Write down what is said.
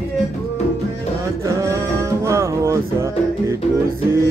Hata wahosa ipozi.